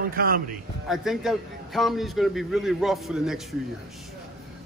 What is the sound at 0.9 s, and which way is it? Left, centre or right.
A man's voice, centre.